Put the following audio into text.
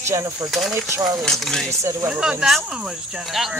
Jennifer. Don't hit Charlie because he just said whoever wins. I thought that one was Jennifer.